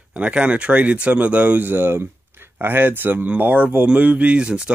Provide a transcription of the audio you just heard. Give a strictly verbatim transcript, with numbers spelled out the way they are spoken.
And I kinda traded some of those. Um, I had some Marvel movies and stuff.